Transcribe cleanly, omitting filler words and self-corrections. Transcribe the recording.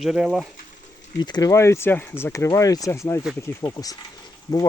Джерела відкриваються, закриваються. Знаєте, такий фокус. Буває.